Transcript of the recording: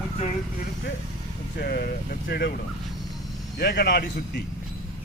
மூச்சு இழுத்து இழுத்து லெஃப்ட் சைடே விடணும். ஏகநாடி சுத்தி.